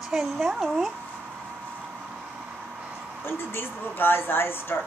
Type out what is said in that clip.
Hello. When did these little guys' eyes start